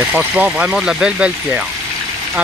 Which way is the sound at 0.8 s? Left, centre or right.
Centre.